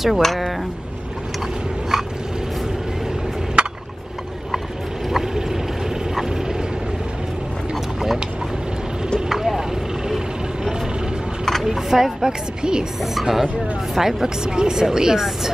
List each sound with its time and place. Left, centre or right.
0.0 s speech: centre
3.6 s a sound: right
5.1 s vehicle: centre
9.6 s vehicle: centre
11.6 s speech: centre
13.0 s speech: centre